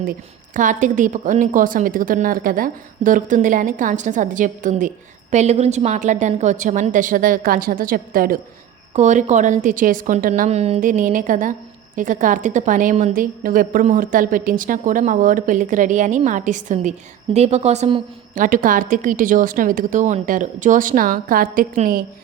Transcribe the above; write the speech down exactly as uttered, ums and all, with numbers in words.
కార్తీక్ దీపకుని కోసం వెతుకుతున్నారు కదా, దొరుకుతుందిలే అని కాంచన సర్ది చెప్తుంది. పెళ్లి గురించి మాట్లాడడానికి వచ్చామని దశరథ కాంచనతో చెప్తాడు. కోరి కోడల్ని చేసుకుంటున్నాం నేనే కదా, ఇక కార్తీక్తో పనేముంది, నువ్వెప్పుడు ముహూర్తాలు పెట్టించినా కూడా మా వాడు పెళ్ళికి రెడీ అని మాటిస్తుంది. దీప కోసం అటు కార్తీక్ ఇటు జ్యోత్స్న వెతుకుతూ ఉంటారు. జ్యోత్స్న కార్తీక్ని.